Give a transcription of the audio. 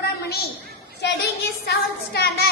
Mani, studying in 7th standard.